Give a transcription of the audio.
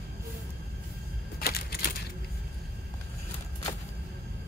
(no speech)